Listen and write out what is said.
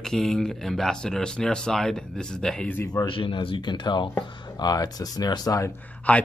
King Ambassador Snareside. This is the hazy version, as you can tell. It's a snare side. High